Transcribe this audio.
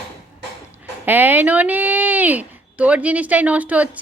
এই ননি, তোর জিনিসটাই নষ্ট হচ্ছে।